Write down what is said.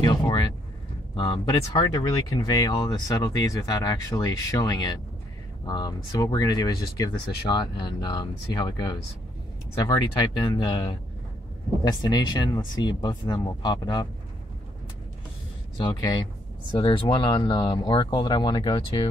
Feel for it. But it's hard to really convey all the subtleties without actually showing it. So what we're going to do is just give this a shot and see how it goes. So I've already typed in the destination. Let's see if both of them will pop it up. So okay, so there's one on Oracle that I want to go to.